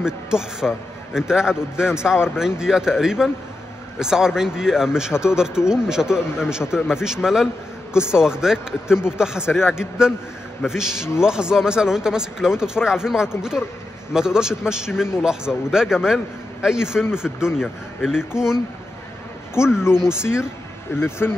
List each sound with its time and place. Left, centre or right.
0.0 s a man's voice: centre
9.5 s a man's voice: left
9.8 s a man's voice: centre
19.5 s speech: left